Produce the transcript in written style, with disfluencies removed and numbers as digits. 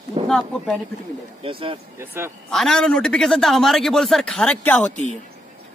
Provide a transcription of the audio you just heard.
उतना आपको बेनिफिट मिलेगा। Yes sir. Yes sir. आने वाला नोटिफिकेशन था हमारा कि बोल सर खारक क्या होती है।